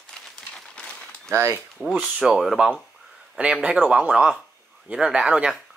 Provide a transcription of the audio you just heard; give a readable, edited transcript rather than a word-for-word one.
Đây, ui trời, nó bóng. Anh em thấy cái độ bóng của nó không? Nhìn rất là đã luôn nha.